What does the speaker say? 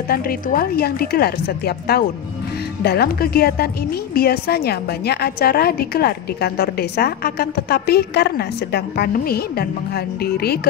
Ritual yang digelar setiap tahun. Dalam kegiatan ini biasanya banyak acara digelar di kantor desa, akan tetapi karena sedang pandemi dan menghadiri.